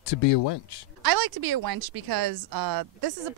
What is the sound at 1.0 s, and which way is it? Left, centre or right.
Speech, right.